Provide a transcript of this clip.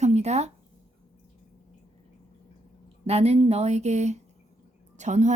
합니다. 나는 너에게 전화.